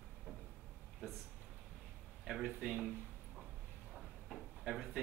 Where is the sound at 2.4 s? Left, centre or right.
Right.